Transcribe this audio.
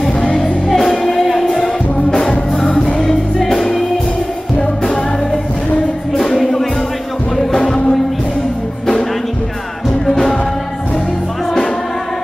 Danica.